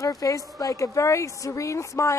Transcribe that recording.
Her face like a very serene smile.